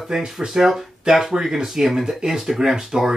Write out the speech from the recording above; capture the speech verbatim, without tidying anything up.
Things for sale, that's where you're gonna see them, in the Instagram story.